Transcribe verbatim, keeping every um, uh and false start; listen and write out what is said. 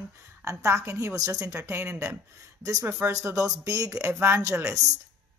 and talking. He was just entertaining them. This refers to those big evangelists.